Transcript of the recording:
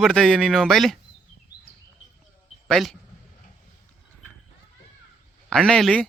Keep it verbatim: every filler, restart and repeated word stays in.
ಬರ್ತಾ ಇದೀಯ ನೀನು? ಬೈಲಿ ಬೈಲಿ. ಅಣ್ಣ ಎಲ್ಲಿ?